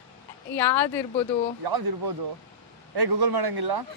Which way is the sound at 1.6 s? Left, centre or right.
Right.